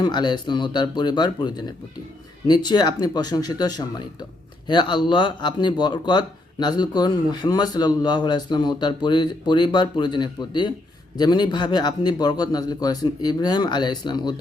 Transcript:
আলাইহিস সালাম ও তার পরিবার পরিজনের প্রতি। নিশ্চয়ই আপনি প্রশংসিত, সম্মানিত। হে আল্লাহ, আপনি বরকত নাজিল করুন মুহাম্মদ সাল্লাল্লাহু আলাইহি ওয়াসাল্লাম ও তার পরিবার পরিজনের প্রতি, যেমনিভাবে আপনি বরকত নাজিল করেছেন ইব্রাহিম আলাইহিস সালাম ও।